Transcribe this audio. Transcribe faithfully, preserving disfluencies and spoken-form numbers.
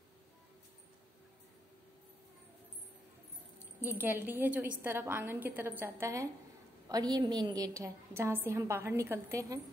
ये गैलरी है जो इस तरफ आंगन की तरफ जाता है और ये मेन गेट है जहाँ से हम बाहर निकलते हैं।